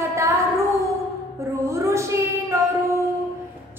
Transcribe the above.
હતા રૂ, રૂ ઋષિનો રૂ.